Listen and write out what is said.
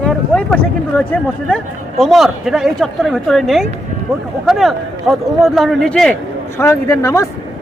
এর ওই পাশে কিন্তু রয়েছে মসজিদে ওমর, যেটা এই চত্বরের ভিতরে নেই। ওখানে হযরত ওমর নিজে স্বয়ং ঈদের নামাজ।